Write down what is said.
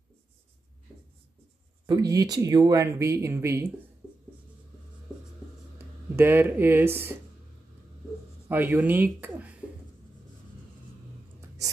To each u and v in V, there is a unique